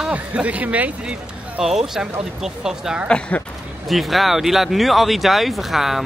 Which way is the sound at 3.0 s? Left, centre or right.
Centre.